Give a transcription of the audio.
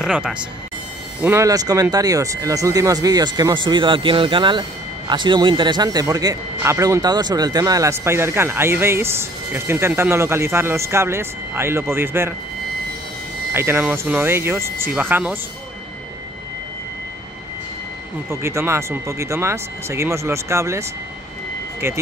Rotas. Uno de los comentarios en los últimos vídeos que hemos subido aquí en el canal ha sido muy interesante porque ha preguntado sobre el tema de la Spidercam. Ahí veis que estoy intentando localizar los cables, ahí lo podéis ver. Ahí tenemos uno de ellos. Si bajamos un poquito más, un poquito más, seguimos los cables que